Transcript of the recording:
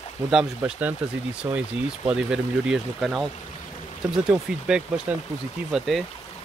Mudámos bastante as edições e isso, podem ver melhorias no canal. Estamos a ter um feedback bastante positivo até.